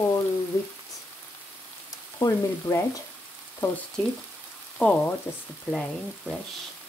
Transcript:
Whole wheat, wholemeal bread, toasted, or just plain fresh.